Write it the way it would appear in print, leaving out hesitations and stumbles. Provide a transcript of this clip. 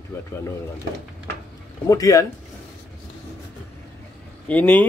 220 nanti. Kemudian ini